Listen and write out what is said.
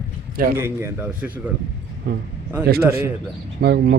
ಹಿಂಗೆ ಹಿಂಗೆ ಅಂತ ಅವ್ರ ಶಿಶುಗಳು. ಇಲ್ಲ ರೀ ಅಂತ. ಮಗು.